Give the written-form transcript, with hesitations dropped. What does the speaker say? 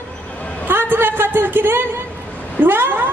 Hatine qetilkirin we.